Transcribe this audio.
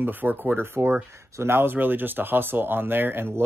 Before quarter four. So now is really just a hustle on there and look.